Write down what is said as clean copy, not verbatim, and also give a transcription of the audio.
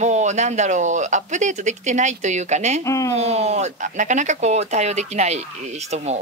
もうなんだろう、アップデートできてないというかね、もうなかなかこう対応できない人も。